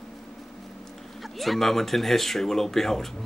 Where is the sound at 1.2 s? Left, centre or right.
Centre.